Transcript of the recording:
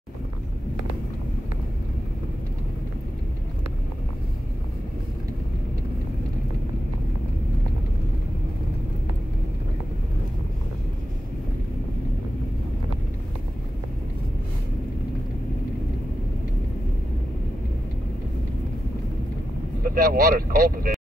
But that water's cold today.